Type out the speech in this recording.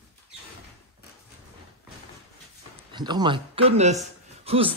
And oh my goodness, who's